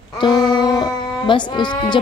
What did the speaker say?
तो बस उस जब।